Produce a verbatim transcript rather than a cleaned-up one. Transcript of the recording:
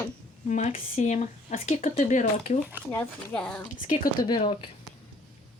Максим. А скільки тобі років? Я Скільки тобі років?